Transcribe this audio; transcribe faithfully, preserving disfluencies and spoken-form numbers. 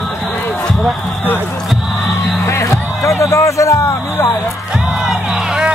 Cho từ từ xem nào, mi lại.